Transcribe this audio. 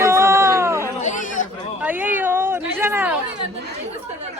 ಅಯ್ಯಯ್ಯೋ, ನಿಜನಾ?